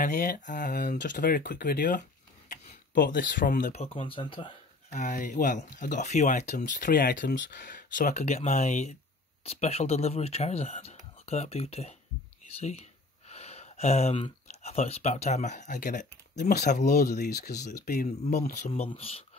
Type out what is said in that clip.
Here, and just a very quick video. Bought this from the Pokemon Center. I got a few items, three items, so I could get my special delivery Charizard. Look at that beauty, you see? I thought it's about time I get it. They must have loads of these because it's been months and months.